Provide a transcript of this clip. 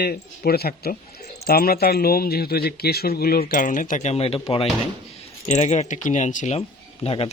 পড়ে থাকতো। তো আমরা তার লোম যেহেতু যে কেশরগুলোর কারণে তাকে আমরা এটা পড়াই নাই। এর আগেও একটা কিনে আনছিলাম ঢাকা।